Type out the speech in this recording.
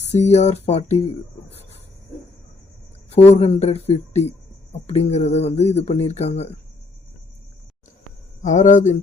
CR 450 அப்படிங்கிறத வந்து இது பண்ணியிருக்காங்க. ஆறாவது.